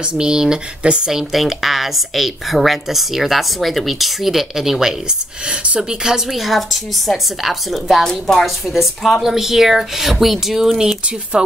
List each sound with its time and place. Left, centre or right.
0.0 s speech: centre
1.1 s a woman's voice: centre
5.5 s speech: right
5.8 s speech: centre
6.2 s a woman's voice: centre
8.0 s a woman's voice: centre
8.5 s a woman's voice: centre
11.3 s speech: right